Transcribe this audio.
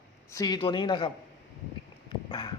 C ตัวนี้นะครับ